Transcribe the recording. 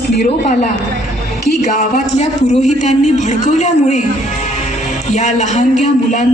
निरोप आला की गावातल्या पुरोहितांनी भडकवल्यामुळे या लहानग्या मुलांना.